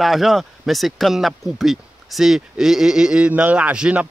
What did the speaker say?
Lajan, men se kann n ap koupe. Se nan raje n ap.